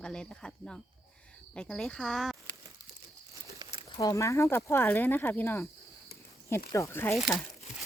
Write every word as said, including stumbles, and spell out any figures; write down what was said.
กันเลยนะคะพี่น้อง ไปกันเลยค่ะ ขอมาเข้ากับพ่อเลยนะคะ พี่น้อง เห็ดดอกไข่ค่ะ